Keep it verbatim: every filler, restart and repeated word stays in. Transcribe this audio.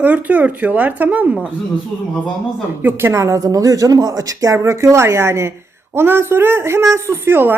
Örtü örtüyorlar, tamam mı? Kızım nasıl uzun hava almazlar mı? Yok, kenarlardan alıyor canım, açık yer bırakıyorlar yani. Ondan sonra hemen susuyorlar.